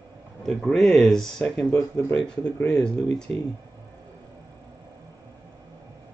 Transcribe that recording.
The Grizz, second book of the break for the Grizz, Louis T.